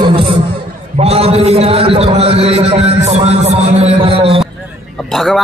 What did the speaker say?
ᱵᱟᱨᱟᱵᱟᱨᱤ ᱠᱟᱱᱟ, ᱱᱤᱛᱚᱜ ᱵᱟᱱᱟᱨ ᱜᱮ ᱞᱟᱹᱭ ᱠᱟᱛᱮ ᱥᱚᱢᱟᱱ ᱥᱚᱢᱟᱱ ᱢᱮᱱᱠᱷᱟᱱ ᱫᱚ ᱵᱷᱟᱜᱽᱣᱟᱱ।